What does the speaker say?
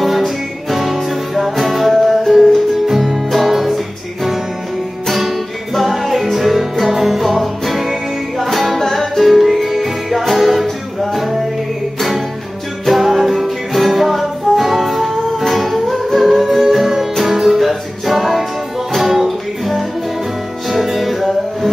ทิ้งทุกอย่าง ขอสักที ได้ไหมเธอก็บอกพยายามแม้จะพยายามเท่าไร ทุกอย่างนั้นคือความฝัน แต่สุดท้ายเธอมองไม่เห็น ฉันเลย